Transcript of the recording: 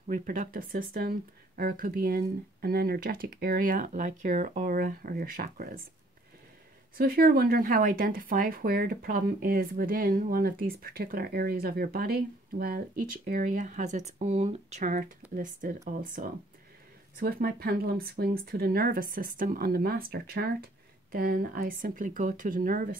reproductive system, or it could be in an energetic area like your aura or your chakras. So if you're wondering how to identify where the problem is within one of these particular areas of your body, well, each area has its own chart listed also. So if my pendulum swings to the nervous system on the master chart, then I simply go to the nervous